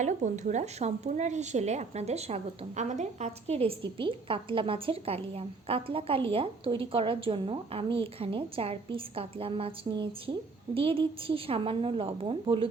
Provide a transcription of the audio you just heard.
Hello বন্ধুরা, সম্পূর্ণার হেসেলে আপনাদের স্বাগতম। আমাদের আজকের রেসিপি কাতলা মাছের কালিয়া। কাতলা কালিয়া তৈরি করার জন্য আমি এখানে 4 পিস কাতলা মাছ নিয়েছি। দিয়ে দিচ্ছি সামান্য লবণ, হলুদ।